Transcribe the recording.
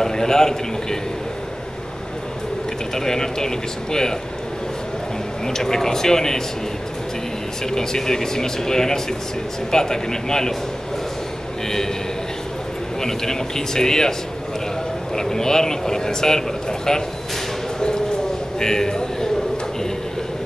Regalar, tenemos que tratar de ganar todo lo que se pueda, con muchas precauciones y ser consciente de que si no se puede ganar se empata, que no es malo. Bueno, tenemos 15 días para acomodarnos, para pensar, para trabajar. Y